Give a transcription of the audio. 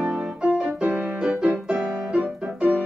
(no speech)